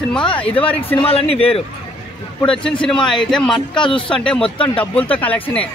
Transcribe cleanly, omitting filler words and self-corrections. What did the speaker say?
Cinema ఇదివరకు సినిమాలన్నీ వేరు, ఇప్పుడు వచ్చిన సినిమా అయితే మట్కా చూస్తుంటే మొత్తం డబ్బులతో కలెక్షనే.